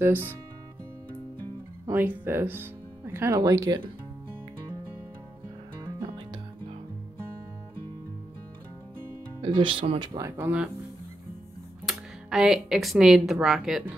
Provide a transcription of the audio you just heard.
This, like this. I kind of like it. Not like that though. There's so much black on that. I ixnayed the rocket.